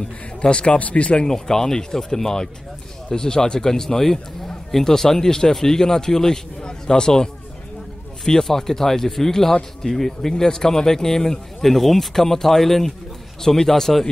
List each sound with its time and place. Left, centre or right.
0.4 s speech: left
1.2 s speech: centre
8.3 s speech: centre